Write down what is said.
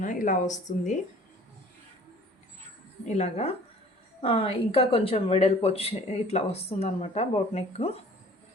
ఇలా వస్తుంది. ఇలాగా ఇంకా కొంచెం వెడల్పు వచ్చి ఇట్లా వస్తుంది అనమాట బోట్ నెక్.